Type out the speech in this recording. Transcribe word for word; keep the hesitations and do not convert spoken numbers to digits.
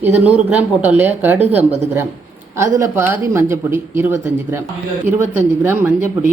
இது நூறு கிராம் போட்டோம் இல்லையா? கடுகு ஐம்பது கிராம், அதில் பாதி மஞ்சப்பொடி இருபத்தஞ்சி கிராம், இருபத்தஞ்சி கிராம் மஞ்சப்பொடி.